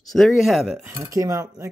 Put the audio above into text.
So there you have it. That came out